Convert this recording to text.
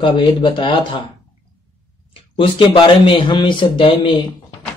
का भेद बताया था, उसके बारे में हम इस अध्याय में।